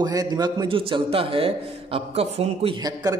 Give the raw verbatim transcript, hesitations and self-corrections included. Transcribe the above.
है दिमाग में जो चलता है, आपका फ़ोन कोई हैक कर।